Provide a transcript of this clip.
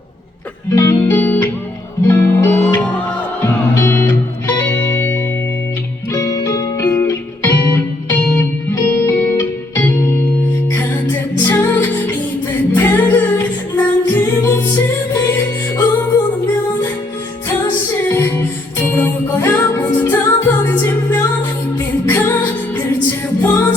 가득 찬 이 백팩을 남김없이 비우고 나면 다시 돌아올 거야. 모두 다 버려지면 이 빈칸을 채워.